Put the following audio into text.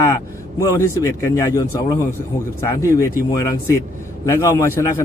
เมื่อวันที่ 11 กันยายน 2563 ที่เวทีมวยรังสิตและก็มาชนะคะ